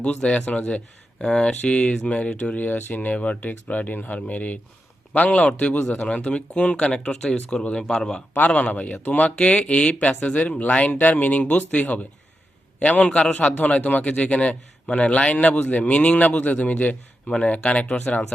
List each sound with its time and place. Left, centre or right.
0.0 s a man's voice: left
5.7 s speech: left
6.0 s a man's voice: left
9.4 s a man's voice: left
10.9 s a man's voice: left
13.1 s a man's voice: centre
13.6 s a man's voice: left